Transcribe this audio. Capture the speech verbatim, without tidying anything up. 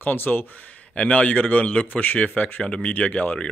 Console. And now you gotta go and look for SHAREfactory under Media Gallery.